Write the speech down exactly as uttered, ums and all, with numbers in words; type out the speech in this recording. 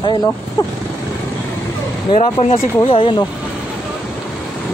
Ayun, no. Nahirapan nga si kuya, ayun, no.